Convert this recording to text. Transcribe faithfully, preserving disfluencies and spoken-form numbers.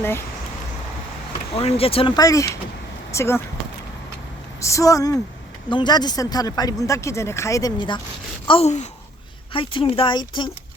네. 오늘 이제 저는 빨리 지금 수원 농자재 센터를 빨리 문 닫기 전에 가야 됩니다. 아우, 화이팅입니다. 화이팅.